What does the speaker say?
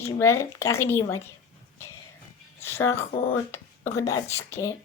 Žmert Karnivaň. Šachot hnačky.